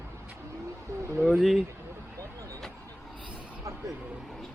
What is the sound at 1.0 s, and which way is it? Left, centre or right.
Speech, right.